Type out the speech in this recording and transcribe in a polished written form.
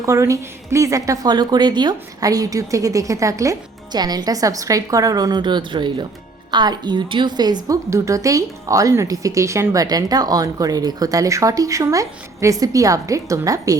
করোনি, প্লিজ একটা ফলো করে দিও। আর ইউটিউব থেকে দেখে থাকলে চ্যানেলটা সাবস্ক্রাইব করার অনুরোধ রইল। আর ইউটিউব, ফেসবুক দুটোতেই অল নোটিফিকেশান বাটনটা অন করে রেখো, তাহলে সঠিক সময় রেসিপি আপডেট তোমরা পেয়ে।